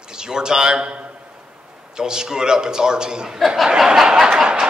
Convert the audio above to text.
It's your time. Don't screw it up. It's our team.